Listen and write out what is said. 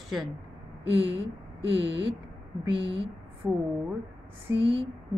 A 8, B 4, C.